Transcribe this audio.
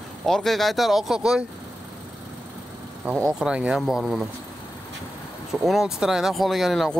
Orqaga qaytar, oqqa qo'y. Oq rangi ham bor buni. Shu 16 ta rangdan xohlaganinglarni.